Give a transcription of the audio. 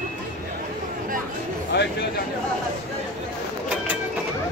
Allez, fais la dernière.